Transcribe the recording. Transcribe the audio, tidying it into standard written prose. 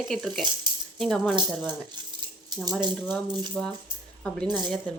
கேட்டிருக்கேன். எங்கள் அம்மா எனக்கு தருவாங்க. எங்கள் அம்மா 2 ரூபா 3 ரூபா அப்படின்னு நிறையா தருவாங்க.